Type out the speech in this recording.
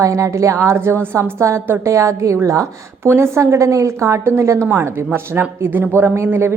വയനാട്ടിലെ ആർജവം സംസ്ഥാനത്തൊട്ടാകെയുള്ള പുനഃസംഘടനയിൽ കാട്ടുന്നില്ലെന്നുമാണ് വിമർശനം. ഇതിനു പുറമെ നിലവിൽ